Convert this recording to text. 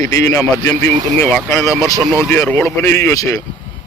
ટીવીના માધ્યમથી હું તમને વાંકાનેર અમરસરનો જે રોડ બની રહ્યો છે.